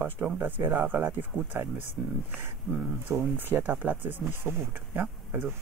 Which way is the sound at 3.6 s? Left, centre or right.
Right.